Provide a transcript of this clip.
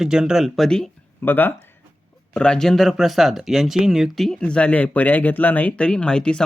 जनरलपदी बघा राजेंद्र प्रसाद यांची नियुक्ती झाली आहे. पर्याय घेतला नाही तरी माहिती.